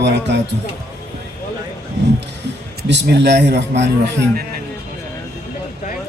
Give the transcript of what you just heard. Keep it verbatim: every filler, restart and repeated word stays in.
বারাকাতুহু। বিসমিল্লাহির রহমানির রহিম।